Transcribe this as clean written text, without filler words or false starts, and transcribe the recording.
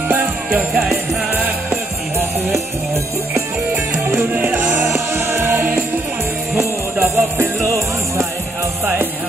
เกี่ยวใจหาเพื่อที่หอเพื่อน อยู่ในอาย ผู้ดอกว่าเป็นลมใส่เอาใส่